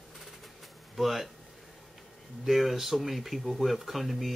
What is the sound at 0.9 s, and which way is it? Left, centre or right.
Speech, centre.